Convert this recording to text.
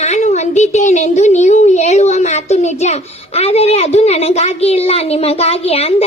ನಾನು ಹೊಂದಿದ್ದೇನೆಂದು ನೀವು ಹೇಳುವ ಮಾತು ನಿಜ. ಆದರೆ ಅದು ನನಗಾಗಿ ಇಲ್ಲ, ನಿಮಗಾಗಿ. ಅಂದರೆ.